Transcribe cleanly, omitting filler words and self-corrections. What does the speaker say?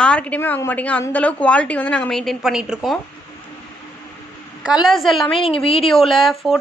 யார்கிட்டயுமே வாங்க மாட்டீங்க. அந்தளவுக்கு குவாலிட்டி வந்து நாங்கள் மெயின்டைன் பண்ணிகிட்ருக்கோம். கலர்ஸ் எல்லாமே நீங்கள் வீடியோவில் ஃபோட்டோ.